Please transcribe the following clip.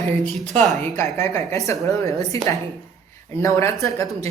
आहे, तिथं आहे, काय काय काय काय सगळं व्यवस्थित आहे. आणि नवराच जर का तुमच्या.